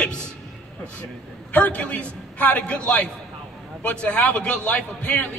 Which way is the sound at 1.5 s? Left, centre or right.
Left.